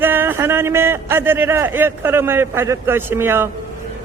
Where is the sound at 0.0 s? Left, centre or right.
Centre.